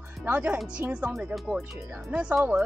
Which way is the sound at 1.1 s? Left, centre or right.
Centre.